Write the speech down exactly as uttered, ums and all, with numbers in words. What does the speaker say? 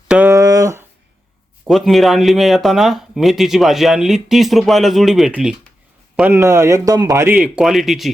तर कोथमीर आणली मी येताना, मेथीची भाजी आणली, तीस रुपयाला जुडी भेटली, पण एकदम भारी आहे क्वालिटीची.